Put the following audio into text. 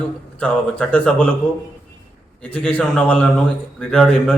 చట్టసభలకు education ఉన్న వాళ్ళను, retired.